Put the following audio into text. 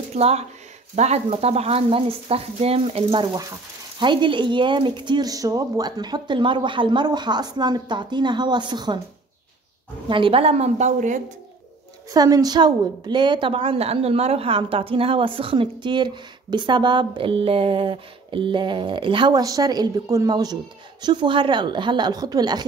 يطلع بعد ما طبعا ما نستخدم المروحة. هيدي الأيام كتير شوب، وقت نحط المروحة، المروحة أصلا بتعطينا هوا سخن، يعني بلا ما نبورد فمنشوب. ليه؟ طبعا لأنه المروحة عم تعطينا هوا سخن كتير بسبب الهوا الشرقي اللي بيكون موجود. شوفوا هلا الخطوة الأخيرة.